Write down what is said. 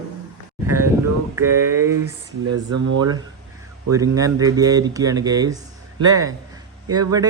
Hello guys, ലസമോൾ ഒരുങ്ങാൻ ready ആയിരിക്കുകയാണ് guys, അല്ലേ? എവിടെ?